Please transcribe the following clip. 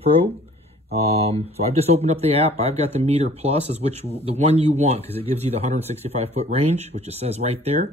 Pro. So I've just opened up the app. I've got the Meater Plus, is which the one you want, because it gives you the 165-foot range, which it says right there.